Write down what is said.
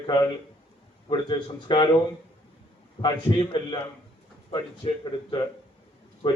ഇവിടുത്തെ സംസ്കാരവും ഭാഷയും എല്ലാം പഠിച്ച് എടുത്ത്.